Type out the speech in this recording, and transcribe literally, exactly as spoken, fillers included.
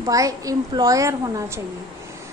By employer होना चाहिए।